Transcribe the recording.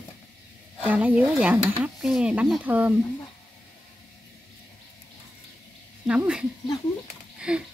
Cho lá dứa vào mà hấp cái bánh nó thơm. Nóng. Nóng.